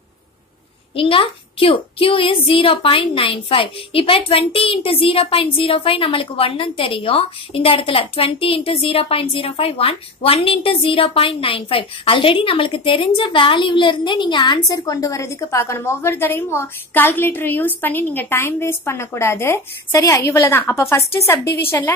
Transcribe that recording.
இங்க Q is 0.95. இப்ப 20 into 0.05 நம்மளுக்கு 1 தெரியும். இந்த இடத்துல 20 into 0.05 1, 1 into 0.95. Already நம்மளுக்கு தெரிஞ்ச வேல்யூல இருந்தே நீங்க ஆன்சர் கொண்டு வரதுக்கு பார்க்கணும். ஒவ்வொரு தடவையும் கால்குலேட்டர் யூஸ் பண்ணி நீங்க டைம் வேஸ்ட் பண்ணக்கூடாது. சரியா? இவ்வளவுதான். அப்ப ஃபர்ஸ்ட் சப்டிவிஷன்ல.